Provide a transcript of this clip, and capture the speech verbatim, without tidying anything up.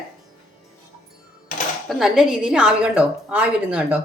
അപ്പം നല്ല രീതിയിൽ ആവി കണ്ടോ, ആവി വരുന്നത് കണ്ടോ.